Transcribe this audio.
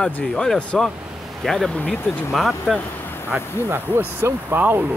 Olha só que área bonita de mata aqui na rua São Paulo.